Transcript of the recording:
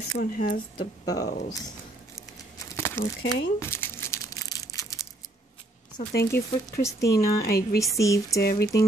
This one has the bows. Okay. So thank you for Khristina. I received everything.